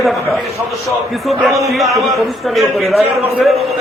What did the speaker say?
কিছু ব্যক্তি, কিছু প্রতিষ্ঠানের উপরে, উপরে।